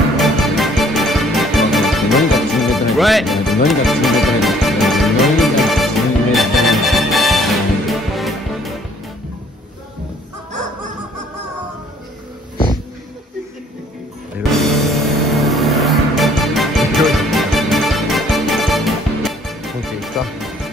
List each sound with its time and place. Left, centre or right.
0.2 s music: centre
14.5 s music: centre